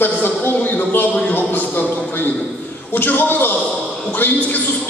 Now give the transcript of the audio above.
Текст закону і направив його президенту України. У черговий раз українське суспільство.